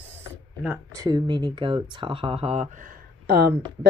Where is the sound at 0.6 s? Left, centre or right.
Centre.